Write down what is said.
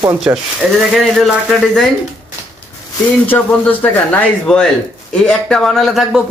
50। এই যে দেখেন, এটা হলো একটা ডিজাইন, 350 টাকা, নাইস বয়েল। এই একটা বানালে থাকবো।